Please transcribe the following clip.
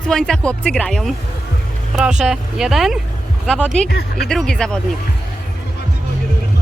Słońca chłopcy grają. Proszę, jeden zawodnik i drugi zawodnik.